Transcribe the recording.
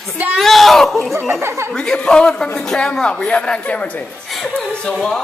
No! We can pull it from the camera. We have it on camera tape. So while